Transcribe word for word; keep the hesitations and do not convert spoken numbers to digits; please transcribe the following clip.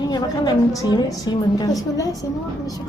นี่ไงว่าข้างในมันสีไม่สีเหมือนกัน Parce que là, c'est noir, mais sur.